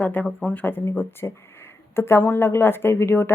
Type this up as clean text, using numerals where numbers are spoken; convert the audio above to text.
আর দেখো কেমন শয়তানি করছে। তো কেমন লাগলো আজকের ভিডিওটা?